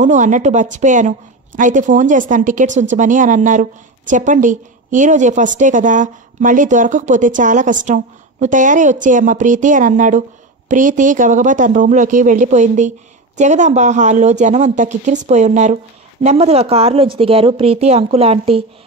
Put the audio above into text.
అవును అన్నట్టు మర్చిపోయాను, అయితే ఫోన్ చేస్తాను టికెట్స్ ఉంచమని అని అన్నారు. చెప్పండి, ఈరోజే ఫస్ట్ డే కదా, మళ్ళీ దొరకకపోతే చాలా కష్టం. నువ్వు తయారై వచ్చేయమ్మా ప్రీతి అని అన్నాడు. ప్రీతి గబగబా తన రూమ్లోకి వెళ్ళిపోయింది. జగదాంబ హాల్లో జనమంతా కిక్కిరిసిపోయి ఉన్నారు. నెమ్మదిగా కారులోంచి దిగారు ప్రీతి, అంకుల్, ఆంటీ.